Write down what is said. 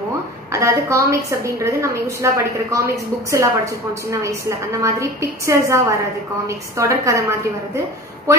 அதாவது காமிக்ஸ் அப்படின்றது நம்ம யூஸ்வலா படிக்கிற காமிக்ஸ் புக்ஸ் எல்லாம் படிச்சிருப்போம் சின்ன வயசுல, அந்த மாதிரி பிக்சர்ஸா வராது காமிக்ஸ், தொடர்கதை மாதிரி வருது.